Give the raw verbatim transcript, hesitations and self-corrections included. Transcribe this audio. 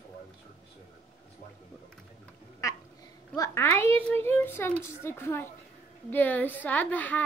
I, what I usually do, since the the sub has.